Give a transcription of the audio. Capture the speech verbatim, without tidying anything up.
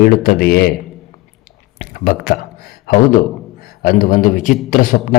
ಬೀಳುತ್ತದೆಯೇ? ಭಕ್ತ: ಹೌದು, ಅಂದು ಒಂದು ವಿಚಿತ್ರ ಸ್ವಪ್ನ.